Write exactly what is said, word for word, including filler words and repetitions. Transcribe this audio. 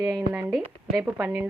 అయిందండి. రేపు పన్నెండు.